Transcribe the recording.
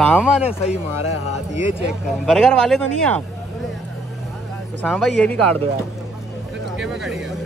उसामा ने सही मारा है हाथ, ये चेक करें। बर्गर वाले तो नहीं है आप? उसामा भाई ये भी काट दो यार।